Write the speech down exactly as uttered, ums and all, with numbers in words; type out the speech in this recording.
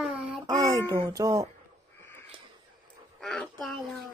はい、どうぞ。